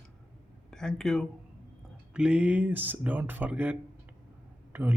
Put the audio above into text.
Thank you. Please don't forget to.